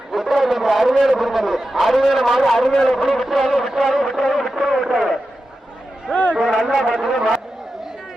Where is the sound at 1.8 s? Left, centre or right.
Centre.